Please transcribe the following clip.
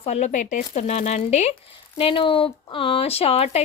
ఆఫర్లో పెట్టేస్తున్నానండి. నేను షార్ట్.